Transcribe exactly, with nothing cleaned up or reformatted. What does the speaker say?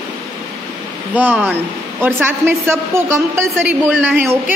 One. और साथ में सबको कंपलसरी बोलना है, ओके।